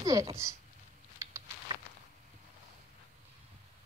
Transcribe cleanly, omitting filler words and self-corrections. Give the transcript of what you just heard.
It?